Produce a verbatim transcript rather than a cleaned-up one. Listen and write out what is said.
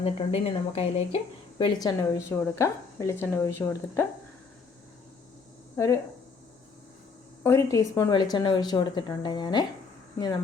വന്നിട്ടുണ്ട്. ഇനി നമുക്കതിലേക്ക് വെളിച്ചെണ്ണ ഒഴിച്ചു കൊടുക്കാം. വെളിച്ചെണ്ണ ഒഴിച്ചു കൊടുത്തിട്ട് ഒരു ഒരു ടീസ്പൂൺ വെളിച്ചെണ്ണ ഒഴിച്ചു കൊടുത്തിട്ടുണ്ട് ഞാൻ. ഇനി.